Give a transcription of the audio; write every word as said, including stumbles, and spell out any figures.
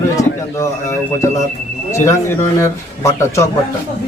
রয়েছি কেন্দ্র আহ, উপজেলার চিরাং ইউনিয়নের বাট্টা চকবাট্টা।